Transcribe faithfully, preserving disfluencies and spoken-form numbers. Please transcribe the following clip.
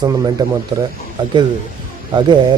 Maintain ಮಾಡ್ತಾರೆ. ಹಾಗೆ ಹಾಗೆ.